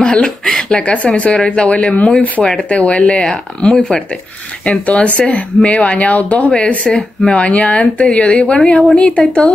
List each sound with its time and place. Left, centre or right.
0.0 s speech: left
3.3 s speech: centre
4.8 s speech: left